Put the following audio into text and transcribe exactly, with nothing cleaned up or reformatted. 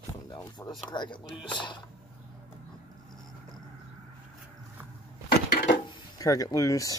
Come down for this, crack it loose. Crack it loose.